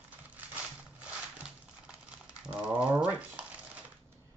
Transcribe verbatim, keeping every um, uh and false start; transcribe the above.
All right.